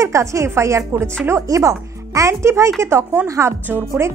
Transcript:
কাছে এফআইআর করেছিল এবং অ্যান্টি ভাইকে তখন হাত জোর করে।